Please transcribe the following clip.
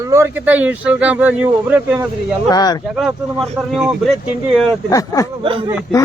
ಎಲ್ಲರ್ಕಿಂತ Instagram ನೀವು ಒಬ್ಬರೇ famous ರೀ. ಎಲ್ಲ ಜಗಳ ಹಚ್ಚೋದು ಮಾಡ್ತಾರ, ನೀವು ಬರೇ ತಿಂಡಿ ಹೇಳ್ತೀರಿ. ಬರೋಬ್ರಿ ಐತಿ.